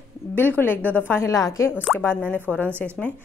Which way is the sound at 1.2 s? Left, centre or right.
Left.